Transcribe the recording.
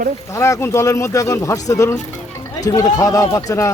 তারা এখন জলের মধ্যে এখন ভাসছে, ধরুন ঠিকমতো খাওয়া দাওয়া পাচ্ছে না।